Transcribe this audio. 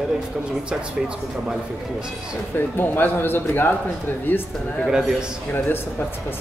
E ficamos muito satisfeitos com o trabalho feito com vocês. Perfeito. Bom, mais uma vez obrigado pela entrevista, né? Eu agradeço. Agradeço a participação.